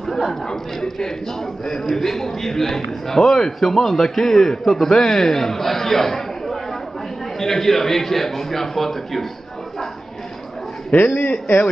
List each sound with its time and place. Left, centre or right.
0.0 s a man's voice: centre
10.9 s a man's voice: left